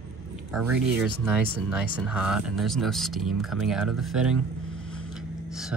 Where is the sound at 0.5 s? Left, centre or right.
Centre.